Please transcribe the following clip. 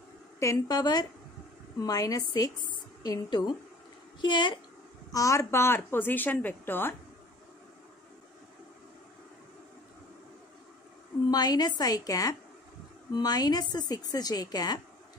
10 power minus 6 into here r bar position vector minus I cap minus 6j cap.